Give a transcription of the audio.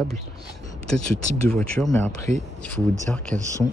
Peut-être ce type de voiture, mais après, il faut vous dire qu'elles sont